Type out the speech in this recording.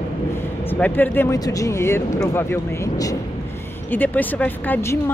Você vai perder muito dinheiro, provavelmente, e depois você vai ficar